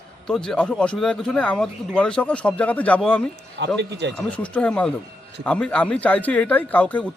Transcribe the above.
তো যে অসুবিধার কিছু নেই, আমাদের তো দুয়ারে সরকার, সব জায়গাতে যাবো আমি। আপনি কি চাইছেন? আমি সুষ্ঠু হয়ে মাল দেবো। আমি চাইছি এটাই, কাউকে।